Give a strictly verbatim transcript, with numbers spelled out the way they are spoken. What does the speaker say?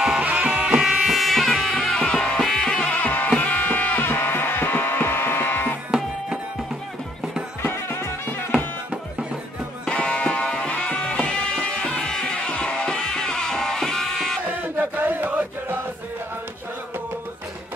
Inda kai yo kira sai an sha.